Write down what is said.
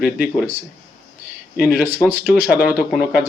বৃদ্ধি করেছে। In response to সাধারণত কোনো কাজের।